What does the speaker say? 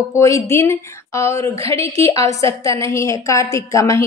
कोई दिन और घड़ी की आवश्यकता नहीं है। कार्तिक का महीना।